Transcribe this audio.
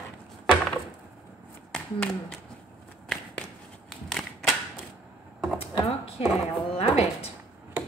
Okay, I love it.